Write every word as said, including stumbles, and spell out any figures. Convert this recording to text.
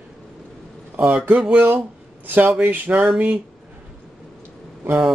Uh, Goodwill, Salvation Army, uh,